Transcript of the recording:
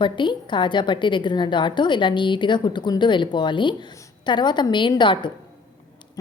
పట్టి కాజా పట్టి దగ్గర ఉన్న డాటు ఇలా నీట్గా కుట్టుకుంటూ వెళ్ళిపోవాలి. తర్వాత మెయిన్ డాట్.